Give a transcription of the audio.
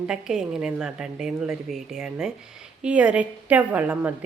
വെണ്ടയ്ക്ക എങ്ങനെ നടണ്ടേന്നുള്ളൊരു വീഡിയോ ആണ്. ഈ ഒരൊറ്റ വളം മതി.